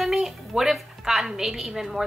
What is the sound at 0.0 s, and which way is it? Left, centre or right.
A woman's voice, centre.